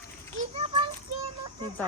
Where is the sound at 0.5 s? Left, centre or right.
Centre.